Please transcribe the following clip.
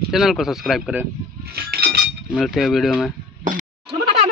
Channel को subscribe करें। मिलते हैं वीडियो में।